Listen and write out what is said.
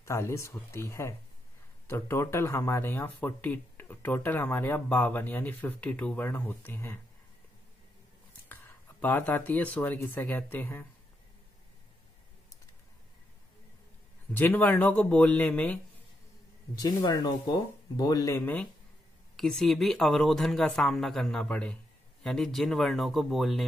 41 होती है। तो टोटल हमारे यहाँ 52 यानी 52 वर्ण होते हैं। बात आती है स्वर किसे कहते हैं। जिन वर्णों को बोलने में किसी भी अवरोधन का सामना करना पड़े, यानी जिन वर्णों को बोलने